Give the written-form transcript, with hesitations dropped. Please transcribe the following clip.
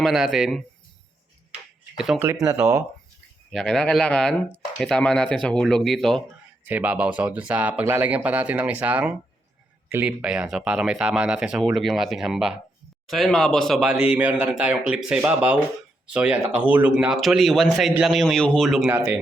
Natin itong clip na to. Yan, kailangan itama natin sa hulog dito sa ibabaw. So, dun sa paglalagyan pa natin ng isang clip. Ayan. So, para may tama natin sa hulog yung ating hamba. So, ayun mga boss. So, bali, meron na rin tayong clip sa ibabaw. So, yan, nakahulog na. Actually, one side lang yung iuhulog natin.